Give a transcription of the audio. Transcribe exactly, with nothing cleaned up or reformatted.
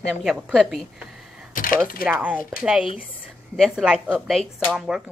Then we have a puppy for us to get our own place. That's a life update. So I'm working.